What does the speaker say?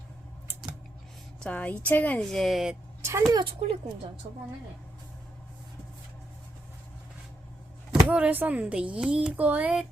자, 이 책은 이제 찰리와 초콜릿 공장. 저번에 이거를 했었는데 이거의